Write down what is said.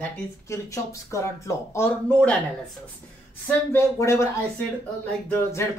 That is Kirchhoff's current law or node analysis. Same way, whatever I said, like the Z.